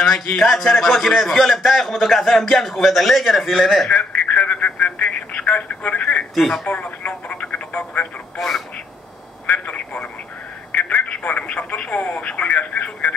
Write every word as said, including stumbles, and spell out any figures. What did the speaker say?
Κάτσε ρε κόκκινε, δύο λεπτά έχουμε τον καθένα, μην πιάνεις κουβέντα. Λέγε ρε φίλε, ναι. Και ξέρετε τι είχε του σκάσει στην κορυφή; Τι; Τον Απόλλωνα Αθηνών πρώτο και τον ΠΑΟΚ δεύτερο. Πόλεμος. Δεύτερος πόλεμος. Και τρίτος πόλεμος. Αυτός ο σχολιαστής, γιατί